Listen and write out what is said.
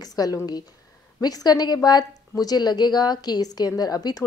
Mix कर लूँगी। Mix करने के बाद मुझे लगेगा कि इसके अंदर अभी थोड़ी।